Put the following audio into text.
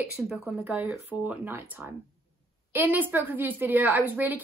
Fiction book on the go for nighttime. In this book reviews video, I was really